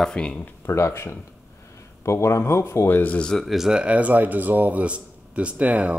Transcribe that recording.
Graphene production. But what I'm hopeful is that as I dissolve this down,